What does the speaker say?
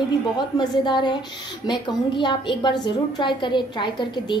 भी बहुत मज़ेदार है। मैं कहूँगी आप एक बार ज़रूर ट्राई करें, ट्राई करके देख।